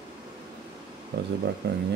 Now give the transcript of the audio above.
Fazer bacaninha.